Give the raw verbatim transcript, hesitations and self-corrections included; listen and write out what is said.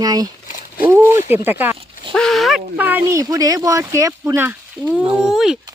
ไงอู้ยเต็มตะกร้าปาดปลานี่ผู้ใดบ่เก็บปุ่นน่ะอุ้ย